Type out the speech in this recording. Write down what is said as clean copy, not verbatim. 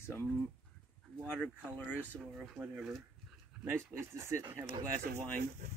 Some watercolors or whatever. Nice place to sit and have a glass of wine.